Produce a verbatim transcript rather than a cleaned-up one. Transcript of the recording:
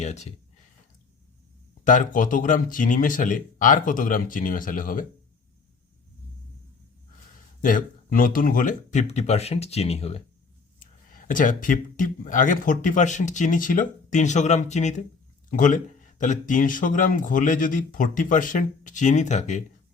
আছে, তার কত গ্রাম চিনি মেশালে আর কত গ্রাম চিনি মেশালে হবে? যাই হোক, নতুন ঘোলে ফিফটি পার্সেন্ট চিনি হবে। আচ্ছা, ফিফটি আগে ফোরটি পার্সেন্ট চিনি ছিল তিনশো গ্রাম চিনিতে ঘোলে, তাহলে তিনশো গ্রাম ঘোলে যদি ফোরটি পার্সেন্ট চিনি থাকে।